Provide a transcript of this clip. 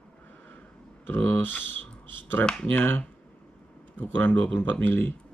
Terus strapnya ukuran 24 mili.